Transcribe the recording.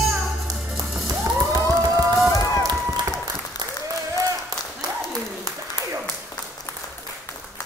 Thank you.